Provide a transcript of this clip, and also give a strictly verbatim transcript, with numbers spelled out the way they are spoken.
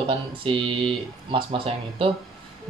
Kan si mas-mas yang itu.